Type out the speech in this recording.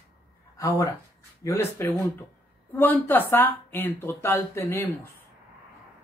Ahora, yo les pregunto, ¿cuántas A en total tenemos?